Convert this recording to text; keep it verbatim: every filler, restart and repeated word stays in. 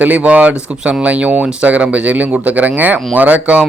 தெளிவாக டிஸ்கிரிப்ஷன்லையும் இன்ஸ்டாகிராம் பேஜ்லையும் கொடுத்துக்கிறேங்க. மறக்காம.